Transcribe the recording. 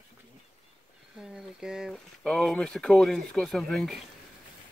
There we go. Oh, Mr. Cording's got something.